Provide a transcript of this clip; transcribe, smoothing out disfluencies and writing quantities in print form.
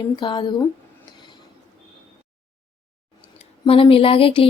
కాదు. మనం ఇలాగే క్లీన్.